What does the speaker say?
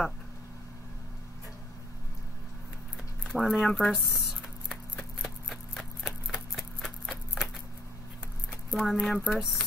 Up. One in the Empress. One in the Empress.